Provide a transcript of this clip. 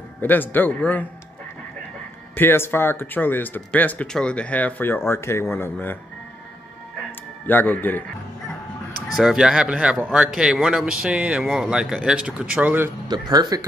But that's dope, bro. PS5 controller is the best controller to have for your Arcade1Up, man. Y'all go get it. So if y'all happen to have an Arcade1Up machine and want like an extra controller, the perfect